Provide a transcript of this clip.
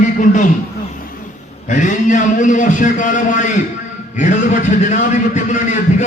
കൊണ്ടും കഴിഞ്ഞ 3 വർഷക്കാലമായി ഇടതുപക്ഷ ജനാധിപത്യ മുന്നണി.